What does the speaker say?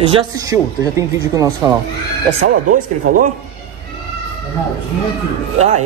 Você já assistiu, já tem vídeo aqui no nosso canal. É sala 2 que ele falou? É aqui. Ah,